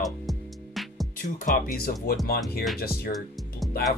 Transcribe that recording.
Two copies of Woodmon here, just your